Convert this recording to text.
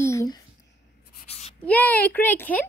Yay, Craig.